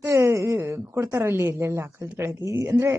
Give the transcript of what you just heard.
ಕೊಡ್ತಾರಲ್ಲಿ ಇಲ್ಲೆಲ್ಲ ಕಲ್ತ್ಕೊಳ್ಳೋಕೆ. ಅಂದರೆ.